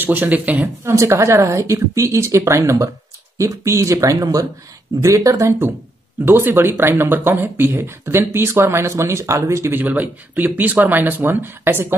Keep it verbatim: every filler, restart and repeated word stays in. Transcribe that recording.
Question देखते हैं। हमसे कहा जा रहा है if p is a prime number, if p is a prime number greater than two, दो से बड़ी प्राइम नंबर कौन है, p है, तो then p square minus one is always divisible by, तो ये P square minus one ऐसे कौन।